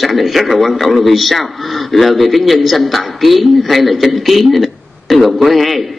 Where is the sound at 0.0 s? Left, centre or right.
Centre.